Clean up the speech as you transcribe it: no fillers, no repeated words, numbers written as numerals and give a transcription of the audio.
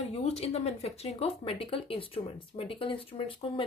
Used in the manufacturing of medical instruments. Medical instruments को।